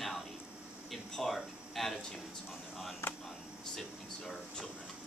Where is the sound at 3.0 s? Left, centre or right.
Left.